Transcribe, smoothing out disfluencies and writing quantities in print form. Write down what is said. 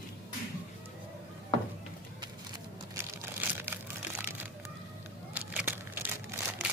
(no speech)